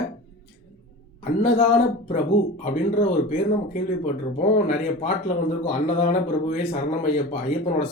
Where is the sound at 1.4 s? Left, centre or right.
Centre.